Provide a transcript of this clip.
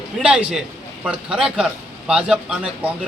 પીડાય છે. પણ ખરેખર ભાજપ અને કોંગ્રેસ.